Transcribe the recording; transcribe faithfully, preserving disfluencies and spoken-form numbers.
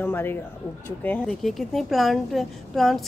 हमारे उग चुके हैं। देखिए कितनी प्लांट प्लांट्स।